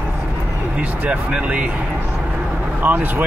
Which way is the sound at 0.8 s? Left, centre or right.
Right.